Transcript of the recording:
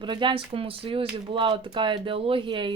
В Радянському Союзі була така ідеологія.